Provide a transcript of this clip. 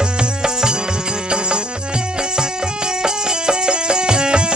(no speech)